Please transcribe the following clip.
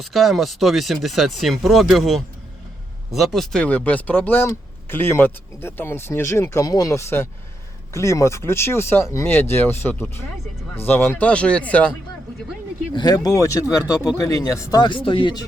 Запускаємо, 187 пробігу. Запустили без проблем. Клімат, де там он, сніжинка, моно, все. Клімат включився, медіа ось тут завантажується. ГБО четвертого покоління Стаг стоїть.